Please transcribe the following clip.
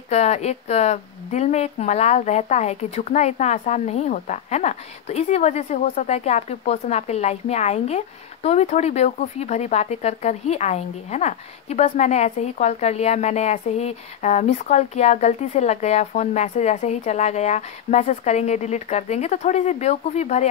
एक दिल में एक मलाल रहता है कि झुकना इतना आसान नहीं होता है ना। तो इसी वजह से हो सकता है कि आपके पर्सन आपके लाइफ में आएंगे तो भी थोड़ी बेवकूफ़ी भरी बातें कर कर ही आएंगे, है ना, कि बस मैंने ऐसे ही कॉल कर लिया, मैंने ऐसे ही मिस कॉल किया, गलती से लग गया फ़ोन, मैसेज ऐसे ही चला गया, मैसेज करेंगे डिलीट कर देंगे। तो थोड़ी सी बेवकूफ़ी भरे।